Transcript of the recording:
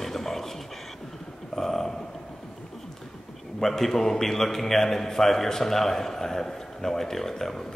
Me the most. What people will be looking at in 5 years from now, I have no idea what that will be.